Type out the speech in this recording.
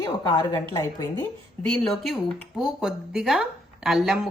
ఒక 6 గంటలు అయిపోయింది. దీనిలోకి ఉప్పు, కొద్దిగా అల్లం.